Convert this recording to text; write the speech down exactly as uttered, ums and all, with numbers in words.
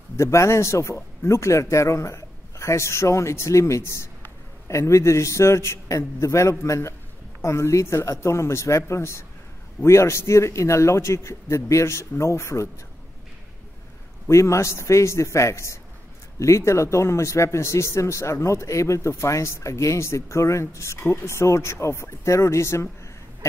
The balance of nuclear terror has shown its limits, and with the research and development on lethal autonomous weapons, we are still in a logic that bears no fruit. We must face the facts. Lethal autonomous weapon systems are not able to fight against the current surge of terrorism.